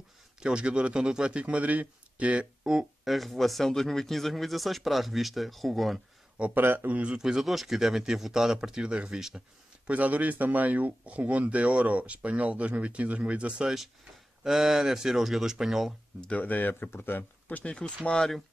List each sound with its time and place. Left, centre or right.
0.4 s speech: centre
2.6 s speech: centre
3.1 s speech: centre
6.5 s speech: right
7.2 s speech: centre
9.8 s speech: right
14.4 s speech: centre
16.2 s speech: left
18.0 s speech: centre